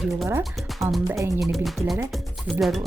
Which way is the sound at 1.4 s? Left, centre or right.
Centre.